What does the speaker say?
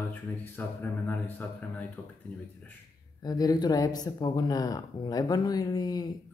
Će u nekih sat vremena, narednih sat vremena i to pitanje biti rešeno. Direktora EPS-a pogona u Lebanu ili?